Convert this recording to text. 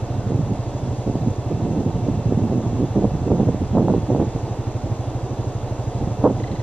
(no speech)